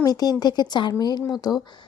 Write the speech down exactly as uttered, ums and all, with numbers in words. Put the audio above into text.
আমি তিন থেকে চার মিনিট মতো।